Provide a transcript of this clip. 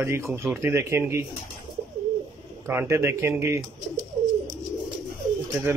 जी खूबसूरती देखें इनकी, कांटे देखें इनकी।